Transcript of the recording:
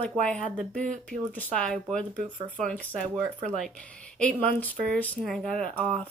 Like why I had the boot, people just thought I wore the boot for fun because I wore it for like 8 months first and I got it off.